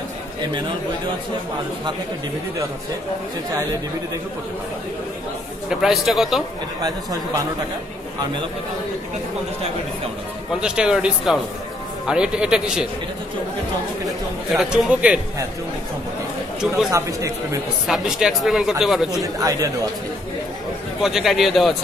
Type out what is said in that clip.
এই ম্যানুয়াল বই দেওয়া আছে, আর সাথে একটা ডিভিডি দেওয়া আছে, সে চাইলে ডিভিডি দেখেও করতে পারবে। এটা প্রাইসটা কত? এটা প্রাইস 652 টাকা। আর মেলা প্রত্যেকটাতে 50 টাকা করে ডিসকাউন্ট আছে। 50 টাকা করে ডিসকাউন্ট। আর এটা কিসের? এটা হচ্ছে চুম্বকের চুম্বক। এটা চুম্বক। এটা চুম্বকের? হ্যাঁ, চুম্বক সম্পর্কে। চুম্বক। 26টা এক্সপেরিমেন্ট করতে 26টা এক্সপেরিমেন্ট করতে পারবে। প্রজেক্ট আইডিয়া দেওয়া আছে। প্রজেক্ট আইডিয়া দেওয়া আছে।